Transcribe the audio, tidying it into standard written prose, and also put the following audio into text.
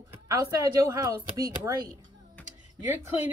Outside your house, be great. You're cleaning.